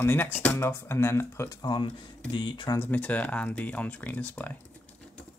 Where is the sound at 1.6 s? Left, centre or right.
Left.